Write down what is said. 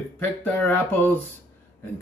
We've picked our apples and